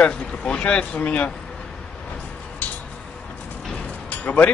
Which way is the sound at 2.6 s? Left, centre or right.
Left.